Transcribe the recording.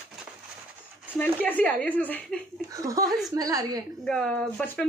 Smell कैसी आ रही है इसमें से? स्मेल आ रही है। बचपन।